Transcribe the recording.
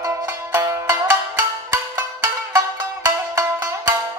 (no speech)